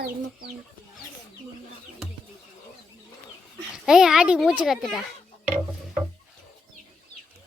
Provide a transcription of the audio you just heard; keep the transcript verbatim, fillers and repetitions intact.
ஏய் ஆடி மூச்சு கத்துடா.